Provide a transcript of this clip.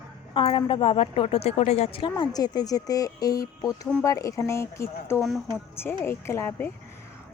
আর আমরা বাবার টোটোতে করে যাচ্ছিলাম। আর যেতে যেতে এই প্রথমবার এখানে কীর্তন হচ্ছে এই ক্লাবে।